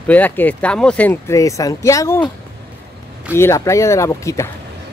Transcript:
Pero que estamos entre Santiago y la playa de la Boquita.